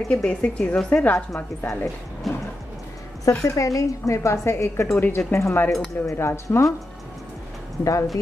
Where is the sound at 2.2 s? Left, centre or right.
Centre.